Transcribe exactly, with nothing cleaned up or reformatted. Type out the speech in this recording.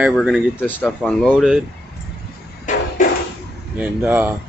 All right, we're gonna get this stuff unloaded and uh,